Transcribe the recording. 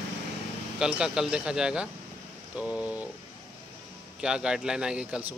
कल का कल देखा जाएगा। तो क्या गाइडलाइन आएगी कल सुबह।